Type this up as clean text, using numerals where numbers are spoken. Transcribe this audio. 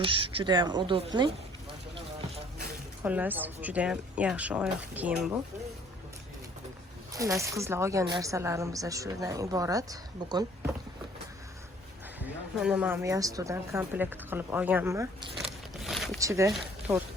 Judayam удобный. Xullas, judayam yaxshi oyoq kiyim bu. Xullas, qizlar, olgan narsalarimiz shundan iborat bugun. Mana bu yostiqdan komplekt qilib olganman. Ichida to'rt.